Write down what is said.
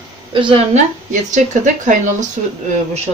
Üzerine yetecek kadar kaynalı su boşaltıyorum.